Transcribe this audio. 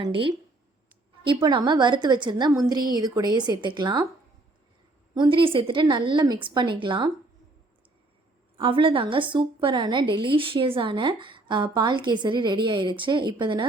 இப்போ நம்ம வறுத்து வச்சுருந்த முந்திரியும் இது கூடயே சேர்த்துக்கலாம். முந்திரியை சேர்த்துட்டு நல்லா மிக்ஸ் பண்ணிக்கலாம். அவ்வளோதாங்க, சூப்பரான டெலிஷியஸான பால் கேசரி ரெடி ஆயிடுச்சு. இப்போ இதை